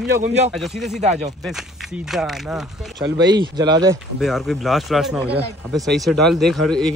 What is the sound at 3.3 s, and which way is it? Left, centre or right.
Speech, centre.